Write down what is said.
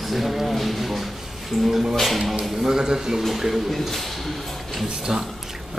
Tú no muevas el mouse, güey. No te lo bloqueo, güey. Ahí está.